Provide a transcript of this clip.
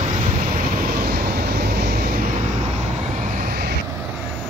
(no speech)